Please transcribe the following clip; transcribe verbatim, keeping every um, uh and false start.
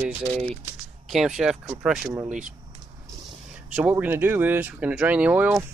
Is a camshaft compression release. So what we're gonna do is we're gonna drain the oil.